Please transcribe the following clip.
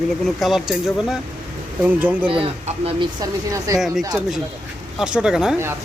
এগুলো কোনো colour change হবে না এবং জং ধরবে না। আপনার মিক্সার মেশিন আছে। হ্যাঁ, মিক্সচার মেশিন 800 টাকা না? হ্যাঁ।